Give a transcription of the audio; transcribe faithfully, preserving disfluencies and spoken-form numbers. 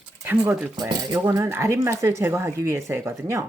담궈 둘 거예요. 요거는 아린 맛을 제거하기 위해서이거든요.